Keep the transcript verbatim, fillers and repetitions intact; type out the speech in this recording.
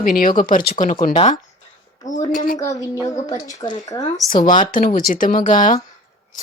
వినియోగపరుచుకొనకుండా పూర్ణముగా వినియోగపరచుకొనక సువార్తను ఉచితముగా.